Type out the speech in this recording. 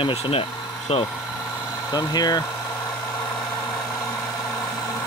Damage the net. So come here.